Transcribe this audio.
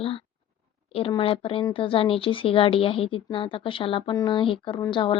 येरमाळ्यापर्यंत जाण्याचीच ही गाडी आहे. तिथनं आता कशाला पण हे करून जावं.